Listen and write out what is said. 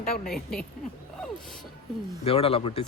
ఉన్నాయండి. దేవుడు అలా పుట్టి.